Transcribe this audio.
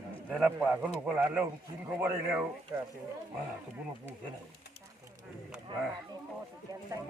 ได้รับปากกับลูกกับหลานแล้ว กินเขาบ่ได้แล้ว มา สมมุติว่าปู่เขียนให้ มา